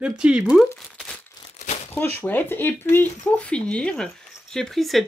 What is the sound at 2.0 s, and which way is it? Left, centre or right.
Speech, left.